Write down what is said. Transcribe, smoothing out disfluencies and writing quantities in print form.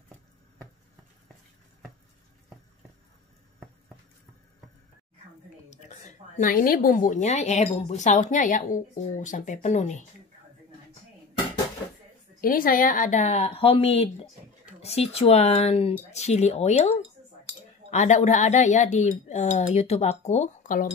Nah, ini bumbunya, bumbu sausnya ya, sampai penuh nih. Ini saya ada homemade Sichuan chili oil. Udah ada ya di YouTube aku. Kalau